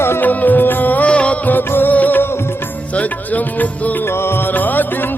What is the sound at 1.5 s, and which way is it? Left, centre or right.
Music, left.